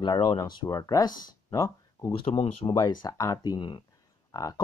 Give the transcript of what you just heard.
Laro ng Swertres, no? Kung gusto mong sumabay sa ating